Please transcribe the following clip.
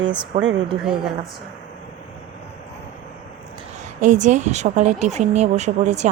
Dress পরে ready হয়ে গেলাম। এই যে সকালে টিফিন নিয়ে বসে পড়েছি।